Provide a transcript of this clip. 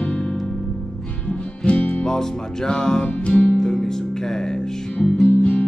Lost my job, threw me some cash.